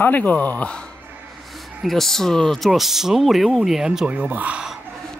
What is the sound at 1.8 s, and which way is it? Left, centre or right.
Speech, centre.